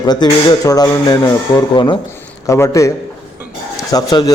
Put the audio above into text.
ప్రతి వీడియో చూడాలని నేను కోరుకోను. కాబట్టి సబ్స్క్రైబ్.